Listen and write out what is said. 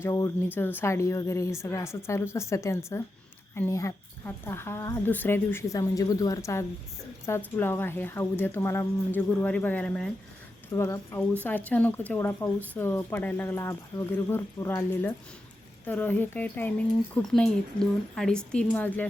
ओढणीचं साडी वगैरे हे सगळं असं चालूच असतं त्यांचं. आणि आता हा दुसऱ्या दिवशीचा म्हणजे बुधवारचा आजचाच व्लॉग आहे हा. उद्या तुम्हाला म्हणजे गुरुवारी बघायला मिळेल. तर बघा, पाऊस अचानकच एवढा पाऊस पडायला लागला, आभाळ वगैरे भरपूर आलेलं. तर हे काही टायमिंग खूप नाही, 2, 2:30, 3 वाजले.